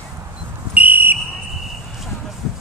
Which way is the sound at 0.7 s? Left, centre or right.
Right.